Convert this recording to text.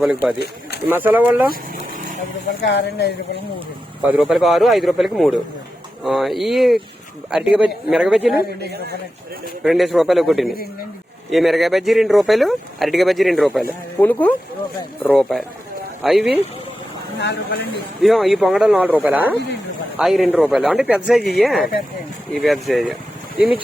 రూపాయలకి 10. ఈ మసాలా వాళ్ళు? 10 రూపాయలకి 6 అండి, 5 రూపాయలకి 3. 10 రూపాయలకి 6, 5 రూపాయలకి 3. ఈ అరటికాయ బజ్జీ, మిరగ బజ్జీలు 2 రూపాయలు ఒకటి. ఈ మిరగాయ బజ్జీ 2 రూపాయలు, అరటికాయ బజ్జీ 2 రూపాయలు, పునుకు రూపాయి. అవి 4 రూపాయలండి. ఈ పొంగడాలు 4 రూపాయలా? అవి 2 రూపాయలు. అంటే పెద్ద సైజు ఇయ్యే, ఈ పెద్ద సైజు. ఈ మిర్చి.